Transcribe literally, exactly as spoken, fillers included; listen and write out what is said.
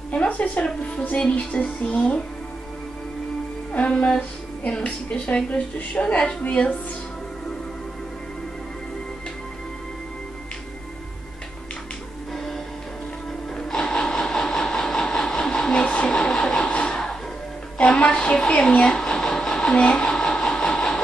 Eu não sei se era para fazer isto assim, ah, mas eu não sigo as regras do jogo às vezes. Isto nem sempre aparece. É macho e a fêmea, né?